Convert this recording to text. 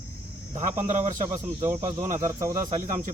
10-15 वर्षापासून, जवळपास 2014 सालीच आमची.